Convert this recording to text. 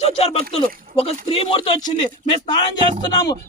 వచ్చారు భక్తులు. ఒక స్త్రీమూర్తి వచ్చింది, మేము స్నానం చేస్తున్నాము.